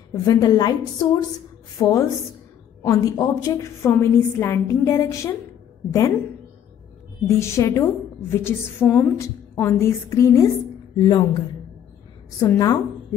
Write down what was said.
When the light source falls on the object from any slanting direction, then the shadow which is formed on the screen is longer. So now